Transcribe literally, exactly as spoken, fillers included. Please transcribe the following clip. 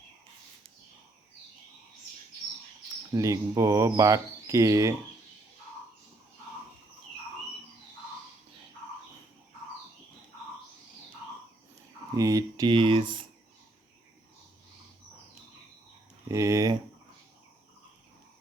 লিখব বাক্যে it is a.